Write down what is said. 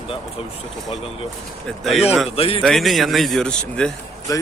Otobüste toparlanılıyor. Evet, Dayı orada, dayıyı çok dayının yanına gidiyoruz şimdi.